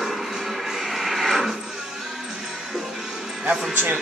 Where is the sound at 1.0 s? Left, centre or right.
Centre.